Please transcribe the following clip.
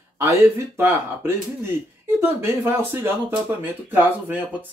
a evitar, a prevenir. E também vai auxiliar no tratamento caso venha acontecer.